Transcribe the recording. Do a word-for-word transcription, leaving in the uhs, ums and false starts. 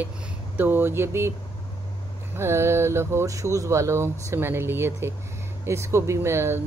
तो ये भी लाहौर शूज़ वालों से मैंने लिए थे। इसको भी मैं।